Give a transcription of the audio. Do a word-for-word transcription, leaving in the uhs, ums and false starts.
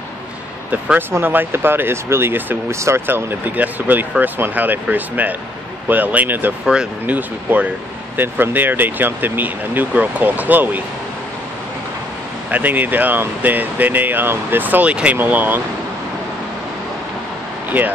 The first one I liked about it is really is when we start out in the big. That's the really first one, how they first met, with Elena, the first news reporter. Then from there they jumped to meeting a new girl called Chloe. I think they, um then then they um then Sully came along. Yeah.